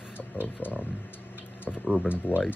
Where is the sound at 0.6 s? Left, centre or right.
Left.